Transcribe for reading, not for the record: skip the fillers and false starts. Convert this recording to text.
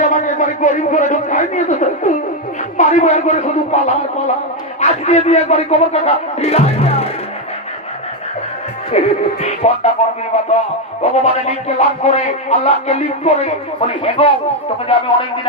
আমাকে একবারে গরিব করে ঢুকাই নিয়ে তো মারি বয়ার করে শুধু পালার পালা। আজকে দিয়ে একবারে কবর কাকা ঢিলাই। কন্যা কর্মীর কথা ভগবানের লিঙ্ককে লাভ করে, আল্লাহকে লিঙ্ক করে বলি, হে গো, তোকে যে আমি অনেকদিন।